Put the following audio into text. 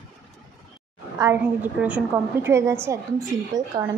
আর এখানে decoration complete হয়ে গেছে, একদম সিম্পল, কারণ আমি।